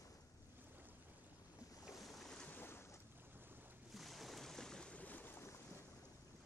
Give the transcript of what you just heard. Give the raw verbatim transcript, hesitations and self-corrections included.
(no speech)